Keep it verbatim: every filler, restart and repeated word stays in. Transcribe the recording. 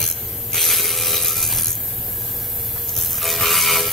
(no speech)